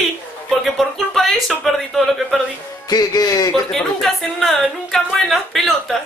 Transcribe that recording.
Porque por culpa de ellos perdí todo lo que perdí. ¿Qué Porque nunca hacen nada, nunca mueven las pelotas.